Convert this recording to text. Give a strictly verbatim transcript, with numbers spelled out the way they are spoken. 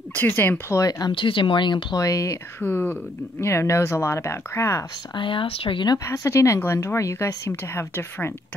Tuesday employee, um, Tuesday morning employee who, you know, knows a lot about crafts. I asked her, you know, Pasadena and Glendora, you guys seem to have different